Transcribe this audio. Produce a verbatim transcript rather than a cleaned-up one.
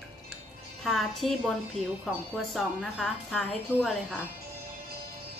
ทาที่บนผิวของครัวซองนะคะ ทาให้ทั่วเลยค่ะ